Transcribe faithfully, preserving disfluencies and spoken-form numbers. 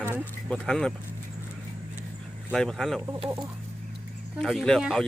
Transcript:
บ่ทันครับ ไล่บ่ทันแล้ว โอ้โอ้โอ้ เอาอีกแล้วเอา